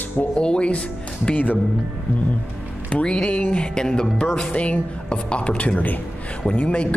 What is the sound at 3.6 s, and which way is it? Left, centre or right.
Speech, left.